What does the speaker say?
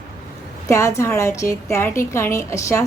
त्या झाडाचे त्या ठिकाणी अशा.